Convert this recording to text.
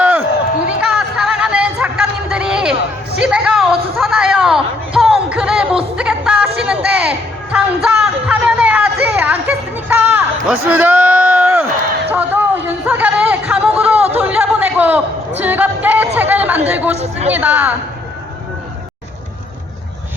우리가 사랑하는 작가님들이 시대가 어수선하여 통 글을 못 쓰겠다 하시는데 당장 파면해야 하지 않겠습니까? 맞습니다. 저도 윤석열을 감옥으로 돌려보내고 즐겁게 책을 만들고 싶습니다.